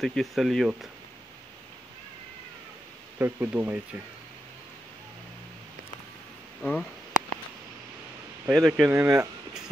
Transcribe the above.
Таки сольет. Как вы думаете? А? Поеду-ка, наверное, к